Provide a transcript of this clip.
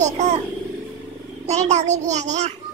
देखो मेरा डॉगी भी आ गया।